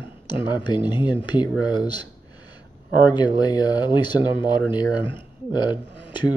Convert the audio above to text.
In my opinion, he and Pete Rose, arguably, at least in the modern era, the two